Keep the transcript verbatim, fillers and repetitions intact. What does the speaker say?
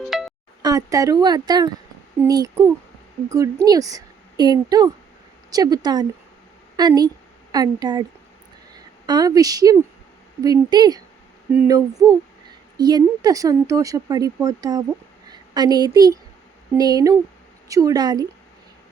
ఆ తరువాత నీకు గుడ్ న్యూస్ ఏంటో చెబుతాను అని అంటాడు. ఆ విషయం వింటే నువ్వు ఎంత సంతోషపడిపోతావో అనేది నేను చూడాలి.